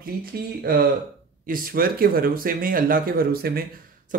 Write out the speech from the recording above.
Completely ईश्वर के भरोसे में, अल्लाह के भरोसे में। सब।